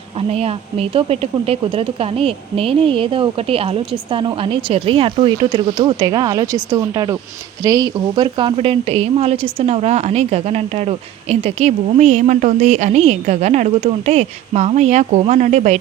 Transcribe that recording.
అన్నయ్య మీతో పెట్టుకుంటే కుదరదు, కానీ నేనే ఏదో ఒకటి ఆలోచిస్తాను అని చెర్రీ అటు ఇటు తిరుగుతూ తెగ ఆలోచిస్తూ ఉంటాడు. రేయ్ ఓవర్ కాన్ఫిడెంట్ ఏం ఆలోచిస్తున్నావురా అని గగన్ అంటాడు. ఇంతకీ భూమి ఏమంటోంది అని గగన్ అడుగుతూ ఉంటే మామయ్య కోమా నుండి బయట.